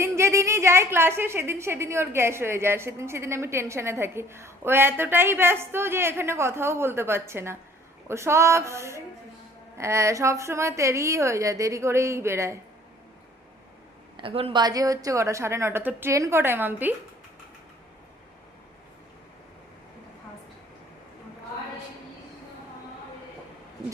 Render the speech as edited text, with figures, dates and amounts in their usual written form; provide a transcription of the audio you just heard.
যেদিনই যাই ক্লাসে সেদিন সেদিনই ওর গ্যাস হয়ে যায়, সেদিন সেদিন আমি টেনশনে থাকি। ও এতটাই ব্যস্ত যে এখানে কথাও বলতে পারছে না। ও সব সময় দেরি হয়ে যায়, দেরি করেই বেড়ায়। এখন বাজে হচ্ছে কটা? 9:30। তো ট্রেন কটায় মাম্পি?